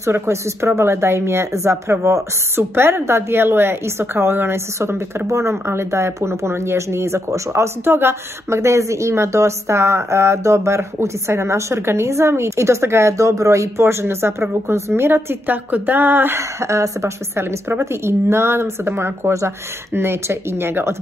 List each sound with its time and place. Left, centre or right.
0.0 s speech: right
2.5 s a woman's voice: right
5.3 s a woman's voice: right
16.3 s speech: right
17.4 s a woman's voice: right